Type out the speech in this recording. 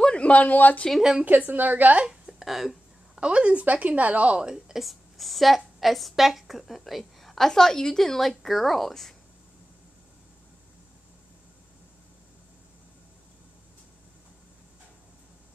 Wouldn't mind watching him kiss another guy. I wasn't expecting that at all. Especially, I thought you didn't like girls.